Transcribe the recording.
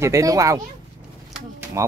Chị tin đúng không?